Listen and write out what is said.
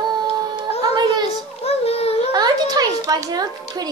Oh my goodness. I like the tiny spikes. They look pretty.